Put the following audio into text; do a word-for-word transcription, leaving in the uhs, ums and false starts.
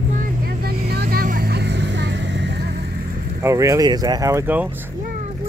They're gonna know that we're exercising. Oh, really? Is that how it goes? Yeah.